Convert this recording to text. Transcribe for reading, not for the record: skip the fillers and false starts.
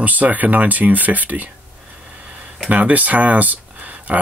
From circa 1950. Now this has